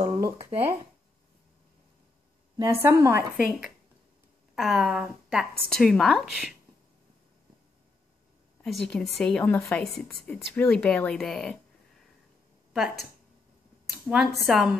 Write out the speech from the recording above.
Look there. Now some might think that's too much. As you can see on the face, it's really barely there. But once